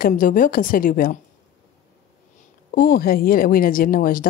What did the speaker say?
كنبداو بها وكنساليو بها. وها هي العوينة ديالنا واجدة.